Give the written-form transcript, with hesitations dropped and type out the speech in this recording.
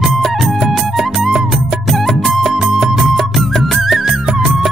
(no speech)